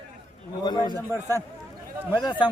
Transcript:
Mobile number सांग, मजा सांग.